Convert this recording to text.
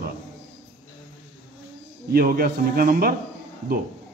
ये हो गया समीकरण नंबर 2।